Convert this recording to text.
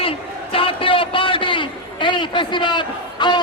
জাতীয় পার্টি এই ফেসিবাদ।